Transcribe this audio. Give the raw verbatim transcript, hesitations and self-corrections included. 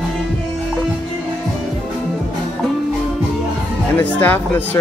And the staff and the